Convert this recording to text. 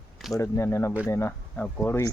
બળદને ને એના બધાના. આ ઘોડી.